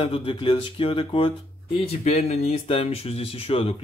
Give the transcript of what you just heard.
Тут две клеточки вот так вот. И теперь на ней ставим еще здесь еще одну.